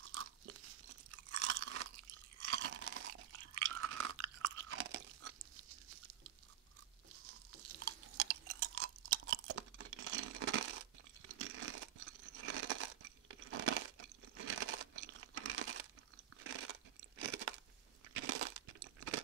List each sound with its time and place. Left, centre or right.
0.0 s chewing: right
7.2 s chewing: right
17.2 s crunch: right
18.1 s a sound: right